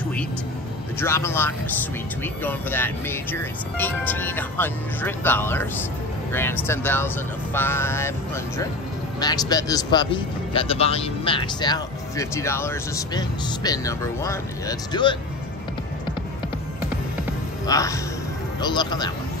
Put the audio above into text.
Tweet. The drop and lock sweet tweet going for that major. It's $1,800. Grand's 10,500. Max bet this puppy. Got the volume maxed out. $50 a spin. Spin number one. Let's do it. Ah, no luck on that one.